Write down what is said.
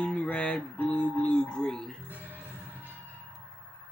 Red, blue, blue, green.